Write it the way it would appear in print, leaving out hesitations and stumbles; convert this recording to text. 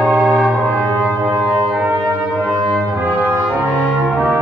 (no speech)